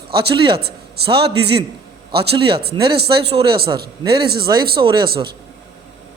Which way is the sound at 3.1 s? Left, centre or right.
Right.